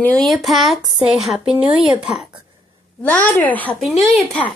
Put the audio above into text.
New Year, Pack. Say Happy New Year, Pack. Louder, Happy New Year, Pack.